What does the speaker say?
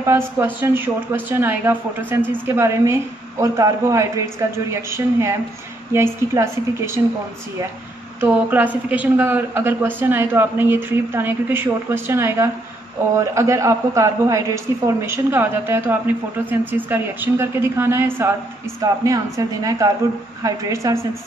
पास question, short question आएगा photosynthesis के बारे में और कार्बोहाइड्रेट्स का जो रिएक्शन है या इसकी क्लासिफिकेशन कौन सी है। तो क्लासिफिकेशन का अगर क्वेश्चन आए तो आपने ये 3 बताने हैं क्योंकि शॉर्ट क्वेश्चन आएगा। और अगर आपको कार्बोहाइड्रेट्स की फॉर्मेशन का आ जाता है तो आपने फोटोसिंथेसिस का रिएक्शन करके दिखाना है, साथ इसका आपने आंसर देना है। Carbohydrates are.